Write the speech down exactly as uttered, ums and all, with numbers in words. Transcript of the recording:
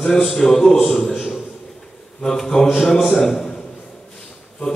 善助はどうするでしょう。泣くかもしれません。と。